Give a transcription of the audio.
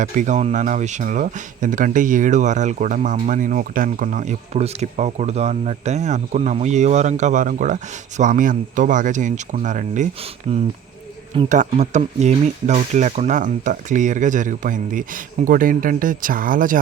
హ్యాపీగా ఉన్నాను ఆ విషయంలో. ఎందుకంటే 7 వారాలు కూడా మా అమ్మ నేను ఒకటే అనుకున్నాం, ఎప్పుడు స్కిప్ అవ్వకూడదు అన్నట్టే అనుకున్నాము. ఏ వారంకి ఆ వారం కూడా స్వామి ఎంతో బాగా చేయించుకున్నారండి. ఇంకా మొత్తం ఏమీ డౌట్ లేకుండా అంత క్లియర్గా జరిగిపోయింది. ఇంకోటి ఏంటంటే చాలా.